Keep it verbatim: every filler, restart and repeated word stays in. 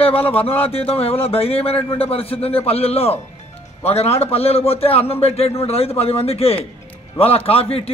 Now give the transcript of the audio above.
ఇవాళ వర్ణనాతీతం, ఇవాళ దయనీయమైనటువంటి పరిస్థితి ఉంది పల్లెల్లో. ఒకనాడు పల్లెలకు పోతే అన్నం పెట్టేటువంటి రైతు పది మందికి ఇవాళ కాఫీ, టీ.